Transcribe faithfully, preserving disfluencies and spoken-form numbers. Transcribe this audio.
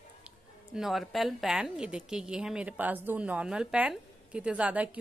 Normal pen. ये देखिए, ये है मेरे पास दो नॉर्मल पेन, कितने ज़्यादा।